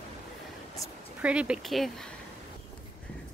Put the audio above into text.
It's pretty big cave.